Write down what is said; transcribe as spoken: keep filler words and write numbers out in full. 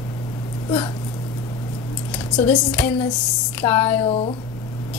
So this is in the style.